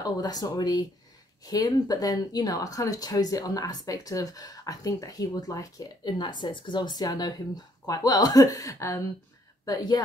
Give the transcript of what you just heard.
Oh, that's not really him. But then, you know, I kind of chose it on the aspect of I think that he would like it in that sense, because obviously I know him quite well. But yeah,